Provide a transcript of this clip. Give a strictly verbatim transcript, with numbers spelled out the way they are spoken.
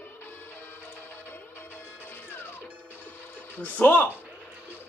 嘘。